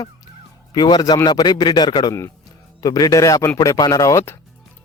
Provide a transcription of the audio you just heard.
Pure Jamnapari ब्रीडरकडून. तो breeder आहे, आपण पुढे पाहणार आहोत.